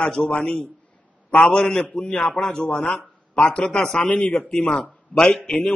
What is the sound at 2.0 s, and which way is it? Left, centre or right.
A man's voice, left.